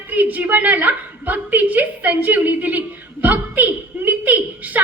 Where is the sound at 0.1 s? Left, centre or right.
Right.